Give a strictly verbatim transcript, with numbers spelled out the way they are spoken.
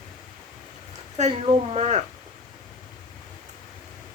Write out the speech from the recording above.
เส้นนุ่มมาก